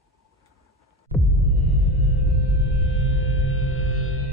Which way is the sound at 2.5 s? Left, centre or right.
Left.